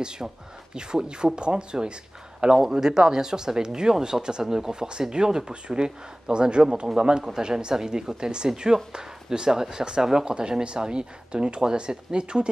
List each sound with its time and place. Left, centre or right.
0.0 s speech: centre